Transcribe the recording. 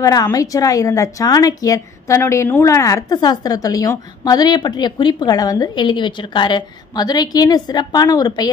அமைச்சராக இருந்த சாணக்கியர் தன்னுடைய நூலான அர்த்த சாஸ்திரத்திலையும் மதுரையை பற்றிய குறிப்புகளை வந்து எழுதி வச்சிருக்காரு. மதுரைக்குன்னு சிறப்பான ஒரு பெயர்.